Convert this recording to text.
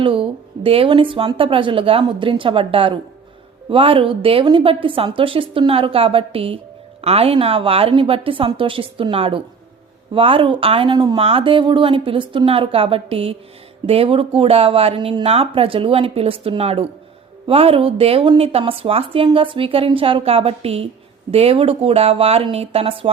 దేవుని స్వంత ప్రజలుగా ముద్రించబడ్డారు. వారు దేవుని బట్టి సంతోషిస్తున్నారు కాబట్టి ఆయన వారిని బట్టి సంతోషిస్తున్నాడు. వారు ఆయనను మా దేవుడు అని పిలుస్తున్నారు కాబట్టి దేవుడు కూడా వారిని నా ప్రజలు అని పిలుస్తున్నాడు. వారు దేవుణ్ణి తమ స్వాస్థ్యంగా స్వీకరించారు కాబట్టి దేవుడు కూడా వారిని తన